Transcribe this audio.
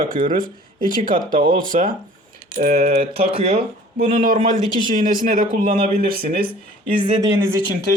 Takıyoruz. İki katta olsa takıyor. Bunu normal dikiş iğnesine de kullanabilirsiniz. İzlediğiniz için teşekkür.